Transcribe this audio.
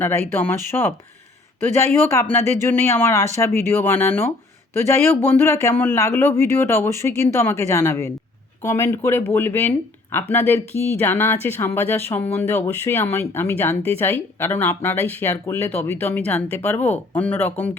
আপনারাই তো আমার সব। তো যাই হোক, আপনাদের জন্যই আমার আশা ভিডিও বানানো। তো যাই হোক বন্ধুরা, কেমন লাগলো ভিডিওটা অবশ্যই কিন্তু আমাকে জানাবেন, কমেন্ট করে বলবেন। আপনাদের কি জানা আছে শ্যামবাজার সম্বন্ধে অবশ্যই আমি জানতে চাই, কারণ আপনারাই শেয়ার করলে তবেই তো আমি জানতে পারবো অন্যরকম।